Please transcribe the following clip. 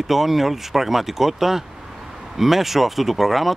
Το όνειρό τους πραγματικότητα μέσω αυτού του προγράμματος.